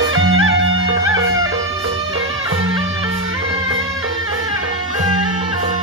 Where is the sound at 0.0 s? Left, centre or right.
Right.